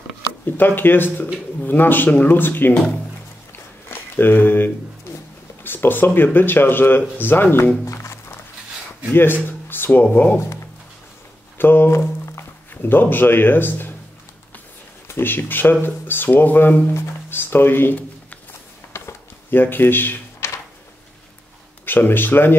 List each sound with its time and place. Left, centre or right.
0.5 s speech: left
3.5 s a sound: left
5.6 s speech: left
7.8 s music: left
9.1 s speech: left
11.5 s speech: left
12.3 s music: left
15.0 s speech: left
18.9 s a sound: left
21.8 s speech: left